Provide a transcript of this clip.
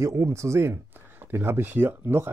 Hier oben zu sehen. Den habe ich hier noch